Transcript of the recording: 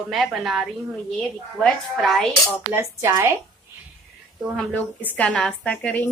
मैं बना रही हूँ ये रिक्वच फ्राई और प्लस चाय, तो हम लोग इसका नाश्ता करेंगे।